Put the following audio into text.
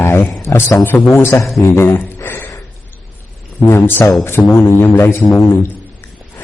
ายเอา2 ชั่วโมงซะนี่นะ ยามเช้าชั่วโมงหนึ่งยามแลงชั่วโมงหนึ่ง